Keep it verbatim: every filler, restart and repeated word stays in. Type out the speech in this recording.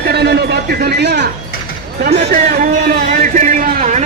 ಕಡನನ್ನು ಬತ್ತಿಸಲಿಲ್ಲ, ಸಮತೆಯ ಹೂವನ್ನು ಅರಳಿಸಲಿಲ್ಲ. ಹಣ.